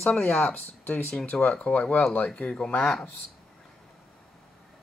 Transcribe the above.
Some of the apps do seem to work quite well, like Google Maps.